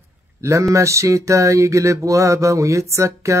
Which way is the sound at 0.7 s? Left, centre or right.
Right.